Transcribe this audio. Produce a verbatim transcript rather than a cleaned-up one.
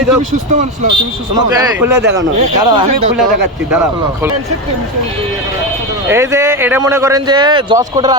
তুমি সুস্থ মানুষ না, তুমি সুস্থ। তোমাকে আমি খুলে দেখানো, দাঁড়াও, আমি খুলে দেখাচ্ছি, দাঁড়াও। এই যে এটা মনে করেন যে জজ কোর্টের।